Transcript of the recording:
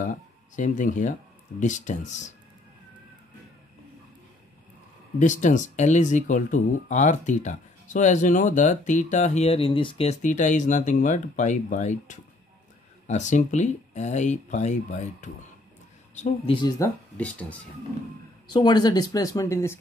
Same thing here, distance. Distance L is equal to r theta. So as you know, the theta here in this case, theta is nothing but pi by 2, or simply I pi by 2. So this is the distance here. So what is the displacement in this